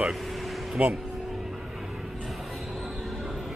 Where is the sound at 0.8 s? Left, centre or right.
Right.